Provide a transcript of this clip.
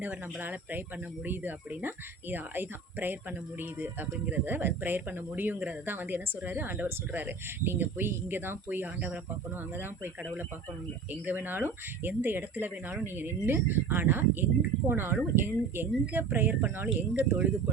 ஆண்டவர் நம்மளால் ப்ரே பண்ண முடியுது அப்படின்னா, இதான் ப்ரேயர் பண்ண முடியுது அப்படிங்கிறத, ப்ரேயர் பண்ண முடியுங்கிறத தான் வந்து என்ன சொல்கிறாரு ஆண்டவர் சொல்கிறாரு. நீங்கள் போய் இங்கே தான் போய் ஆண்டவரை பார்க்கணும், அங்கே தான் போய் கடவுளை பார்க்கணும் இல்லை. எங்கே வேணாலும் எந்த இடத்துல வேணாலும் நீங்கள் நின்று, ஆனால் எங்கே போனாலும் எங்கே ப்ரேயர் பண்ணாலும் எங்கே தொழுது.